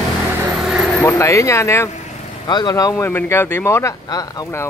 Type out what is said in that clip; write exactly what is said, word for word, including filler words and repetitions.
Một tỷ nha anh em. Thôi còn không thì mình kêu tỷ mốt á. Đó, ông nào.